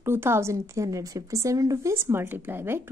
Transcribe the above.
2357 rupees multiply by